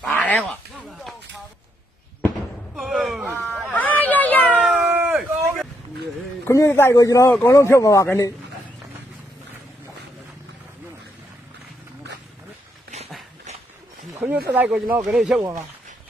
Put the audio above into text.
ပါလဲကွာ။ ခွမျိုးတိုက်ကိုကျွန်တော်အကုန်လုံးဖြုတ်ပါပါကနေ့။ခွမျိုးတိုက်ကိုကျွန်တော်ကနေ့ဖြုတ်ပါပါ။